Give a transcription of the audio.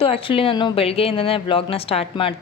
Actually ನಾನು ಬೆಳಗ್ಗೆಯಿಂದನೇ ವ್ಲಾಗ್ನ start ಮಾಡ್ತಾ.